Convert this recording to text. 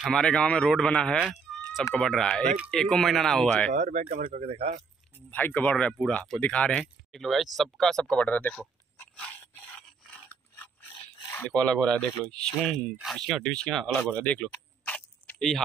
हमारे गांव में रोड बना है, सबका बढ़ रहा है, एको महीना ना हुआ है। और बैक कवर करके देखा। भाई कबर रहा है पूरा, आपको दिखा रहे हैं। देख लो गाइस, सबका सबका बढ़ रहा है। देखो देखो अलग हो रहा है, देख लो, अलग हो रहा है, देख लो। यही।